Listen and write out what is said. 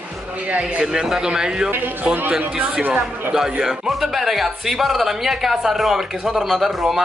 Che mi è andato meglio. Contentissimo. Dai. Molto bene ragazzi, vi parlo dalla mia casa a Roma perché sono tornato a Roma.